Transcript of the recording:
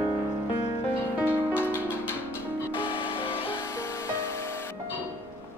(no speech)